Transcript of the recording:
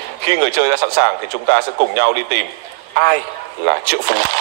Khi người chơi đã sẵn sàng thì chúng ta sẽ cùng nhau đi tìm ai là triệu phú.